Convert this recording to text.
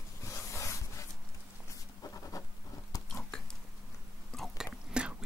Okay. Okay. We